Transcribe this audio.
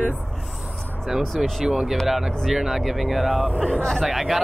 So I'm assuming she won't give it out because you're not giving it out. She's like, I got.